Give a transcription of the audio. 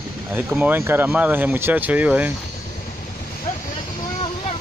Así como va encaramado ese muchacho iba, ¿eh?